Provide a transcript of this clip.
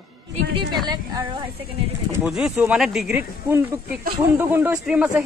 Degree বেলেগ আৰু high secondary বেলেগ। বুজিছো, মানে ডিগ্ৰীত কোনটো কোনটো ষ্ট্ৰীম আছে।